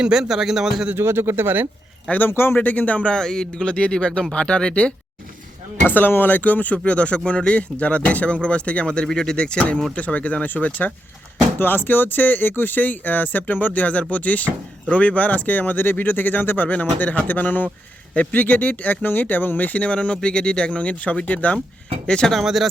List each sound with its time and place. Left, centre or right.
0.0 s speech: centre
0.9 s speech: right
2.0 s speech: left
2.3 s speech: left
2.6 s speech: left
5.8 s speech: left
11.6 s speech: left
16.6 s speech: left
22.0 s speech: centre
22.3 s speech: centre